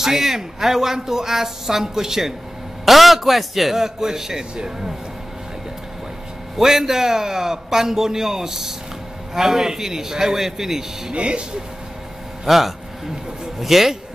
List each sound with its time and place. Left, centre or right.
0.0 s speech: centre
6.5 s speech: centre
11.1 s speech: right
12.4 s speech: centre